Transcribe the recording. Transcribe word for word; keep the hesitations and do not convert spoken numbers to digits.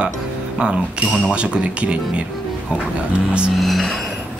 まあ、あの基本の和食で綺麗に見える方法であります。